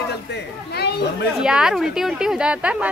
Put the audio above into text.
यार उल्टी उल्टी हो जाता है।